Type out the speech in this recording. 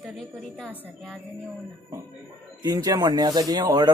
तरी करीता आसा, ते अजून येवना. तेंचें म्हणणें आसा की ऑर्डर.